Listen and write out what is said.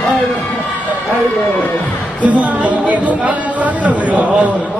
아이고, 아이고. 죄송합니다. 이게 뭔가요? 땀이 나네요.